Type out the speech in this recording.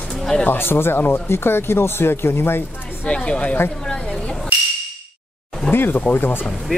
あ、すいません、イカ焼きの素焼きを2枚。素焼きを、はい。はい。ビールとか置いてますかね。